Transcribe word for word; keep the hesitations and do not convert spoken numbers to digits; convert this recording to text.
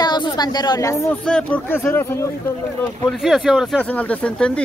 Sus banderolas. No, no sé por qué será, señorita, los policías y ahora se hacen al desentendido.